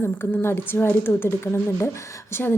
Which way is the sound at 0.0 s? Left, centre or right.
Left.